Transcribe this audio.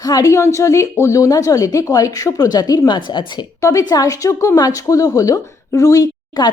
খাড়ি অঞ্চলে ও লোনা জলেতে কয়েকশো প্রজাতির মাছ আছে। তবে চাষযোগ্য মাছগুলো হলো রুই,